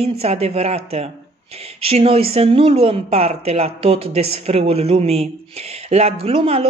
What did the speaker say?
Adevărată. Și noi să nu luăm parte la tot desfrâul lumii, la gluma.